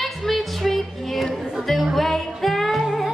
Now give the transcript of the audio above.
Makes me treat you the way that.